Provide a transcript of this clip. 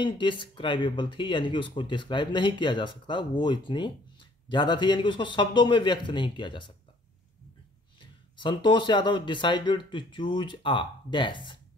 Indescribable थी, यानी कि उसको डिस्क्राइब नहीं किया जा सकता, वो इतनी ज़्यादा थी, यानी कि उसको शब्दों में व्यक्त नहीं किया जा सकता। Santosh Yadav decided to choose a dash.